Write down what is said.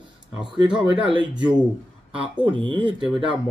ဃ့ထီၣ်ဝဲဒၣ်လၢယိၤအအိၣ်န့ၣ် တဲဝဲဒၣ်မ